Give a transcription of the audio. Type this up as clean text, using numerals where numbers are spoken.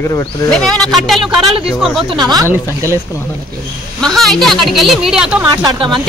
మేమేమైనా కట్టెలను కర్రలు తీసుకొని పోతున్నామా? మహా అయితే అక్కడికి వెళ్ళి మీడియాతో మాట్లాడతాం అంతే.